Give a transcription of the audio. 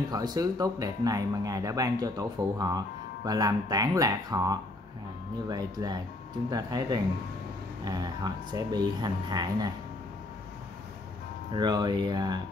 Khỏi xứ tốt đẹp này mà Ngài đã ban cho tổ phụ họ và làm tản lạc họ. Như vậy là chúng ta thấy rằng họ sẽ bị hành hại nè, rồi.